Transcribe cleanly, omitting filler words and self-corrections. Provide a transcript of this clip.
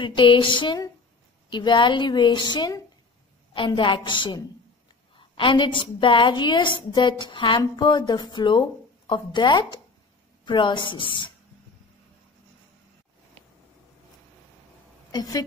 Interpretation, evaluation, and action, and its barriers that hamper the flow of that process.